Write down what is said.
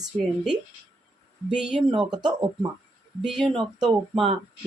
Recipe అండి, బియ్యం నూకతో ఉప్మా. బియ్యం నూకతో ఉప్మా.